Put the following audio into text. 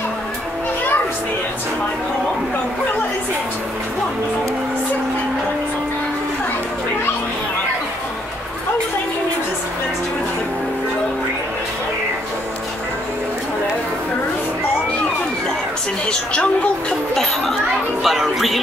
Here's the answer to my poem. Gorilla is it. Wonderful. Simply wonderful. Oh, thank you, Muses. Let's do another. Earth thought he'd relax in his jungle cabana, but a real